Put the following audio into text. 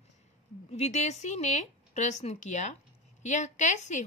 विदेशी ने प्रश्न किया, यह कैसे?